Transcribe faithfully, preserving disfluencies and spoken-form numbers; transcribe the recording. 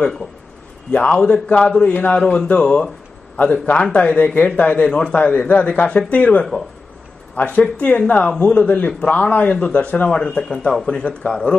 ಬೇಕು. ಯಾವುದಕ್ಕಾದರೂ ಏನಾದ್ರು ಒಂದು ಅದು ಕಾಣ್ತಾ ಇದೆ, ಕೇಳ್ತಾ ಇದೆ, ನೋಡ್ತಾ ಇದೆ ಅಂದರೆ ಅದಕ್ಕೆ ಆ ಶಕ್ತಿ ಇರಬೇಕು. ಆ ಶಕ್ತಿಯನ್ನು ಮೂಲದಲ್ಲಿ ಪ್ರಾಣ ಎಂದು ದರ್ಶನ ಮಾಡಿರ್ತಕ್ಕಂಥ ಉಪನಿಷತ್ಕಾರರು.